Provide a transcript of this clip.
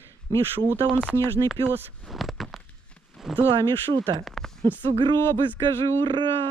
Мишута, он снежный пес. Да, Мишута, сугробы, скажи, ура!